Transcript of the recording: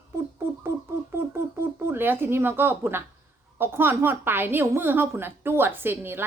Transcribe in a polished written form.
ปุ๊ดปุ๊ดปุ๊ดปุ๊ดปุ๊ดปุ๊ดปุ๊ดปุ๊ดแล้วทีนี้มันก็พุ่นนะ ออกฮ้อนฮอดปลายนิ้วมือเฮาพุ่นนะจวดเส้นนี่